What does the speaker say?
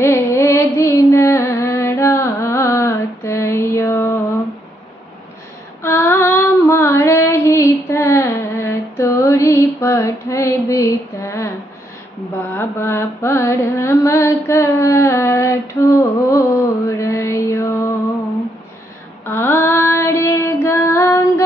दिन रात यो। आमर हित तोरी पठबित बाबा परम कठोर यो। आरे गंगा।